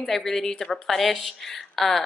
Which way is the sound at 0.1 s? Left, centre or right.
Centre.